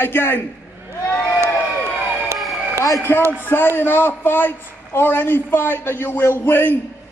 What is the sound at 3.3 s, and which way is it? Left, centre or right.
A man's voice, left.